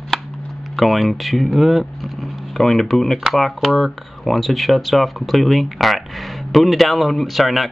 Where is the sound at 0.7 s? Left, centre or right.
Centre.